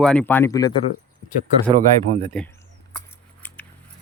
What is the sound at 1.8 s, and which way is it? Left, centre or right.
Speech, right.